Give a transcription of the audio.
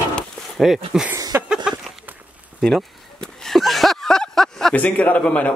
Hey. Nina? Wir sind gerade bei meiner